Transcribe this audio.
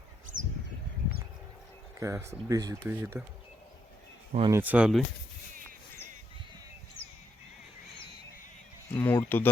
काय असं भिजतोय इथं, पाणी चालू आहे. मोडतो.